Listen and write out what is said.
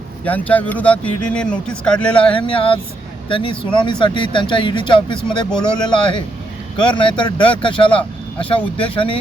यांच्या विरोधात ईडीने नोटीस काढलेला आहे आणि आज त्यांनी सुनावणीसाठी त्यांच्या ईडीच्या ऑफिसमध्ये बोलवलेलं आहे. कर नाही तर डर कशाला, अशा उद्देशाने.